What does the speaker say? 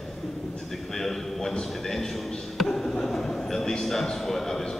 To declare one's credentials. At least that's what I was.